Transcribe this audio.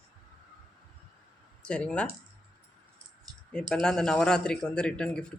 சரிங்களா? இப்போல்லாம் அந்த நவராத்திரிக்கு வந்து ரிட்டன் கிஃப்ட்.